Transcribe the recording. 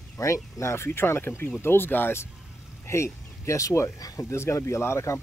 Right? Now, if you're trying to compete with those guys, hey, guess what? There's going to be a lot of competition.